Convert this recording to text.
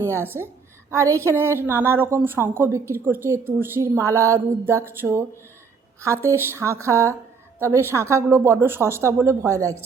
নিয়ে আসে। আর এইখানে নানা রকম শঙ্খ বিক্রি করছে, তুলসীর মালা, রুদ্রাক্ষ, হাতের শাঁখা। তবে শাঁখাগুলো বড্ড সস্তা বলে ভয় লাগছে।